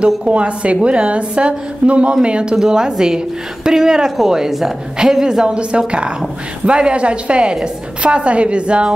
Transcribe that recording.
Com a segurança no momento do lazer. Primeira coisa, revisão do seu carro. Vai viajar de férias? Faça a revisão.